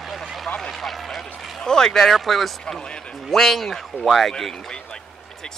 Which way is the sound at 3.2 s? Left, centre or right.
Centre.